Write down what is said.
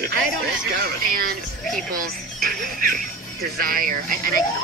I don't understand people's desire, and I.